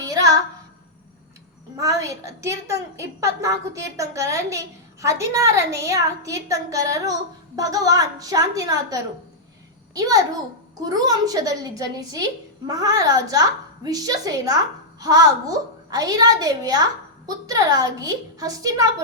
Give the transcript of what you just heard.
ಮಹಾವೀರ 24 ತೀರ್ಥಂಕರಲ್ಲಿ 16ನೆಯ ತೀರ್ಥಂಕರರು ಭಗವಾನ್ ಶಾಂತಿನಾಥರು. ಇವರು ಕುರುವಂಶದಲ್ಲಿ ಜನಿಸಿ ಮಹಾರಾಜ ವಿಶ್ವಸೇನ ಹಾಗೂ ಐರಾದೇವಿಯ ಪುತ್ರರಾಗಿ ಹಸ್ತಿನಾಪುರ.